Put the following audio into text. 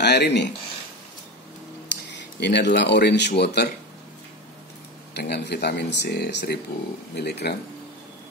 Air ini adalah orange water dengan vitamin C 1000 mg.